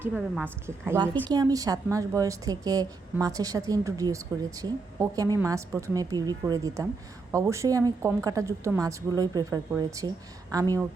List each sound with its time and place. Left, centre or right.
0.1 s a woman's voice: centre
0.9 s a woman's voice: centre